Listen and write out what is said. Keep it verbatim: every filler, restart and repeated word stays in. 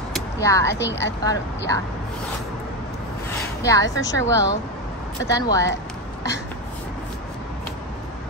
Yeah, I think I thought, yeah. Yeah, I for sure will. But then what?